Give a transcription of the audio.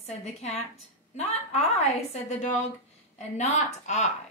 Said the cat. "Not I," said the dog. And "Not I,"